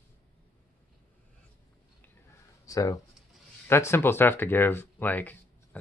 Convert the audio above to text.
So that's simple stuff to give like